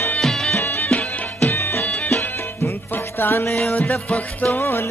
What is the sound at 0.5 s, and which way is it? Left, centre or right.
Music, left.